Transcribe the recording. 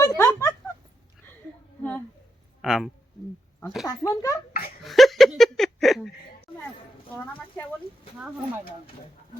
આમ. તાસ બંધ કર. કોરોના માં બોલી. હા.